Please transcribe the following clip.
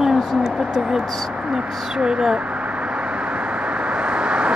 Times when they put their heads neck straight up.